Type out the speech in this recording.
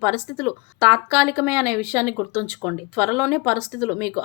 పరిస్థితులు తాత్కాలికమే అనే విషయాన్ని గుర్తుంచుకోండి. త్వరలోనే పరిస్థితులు మీకు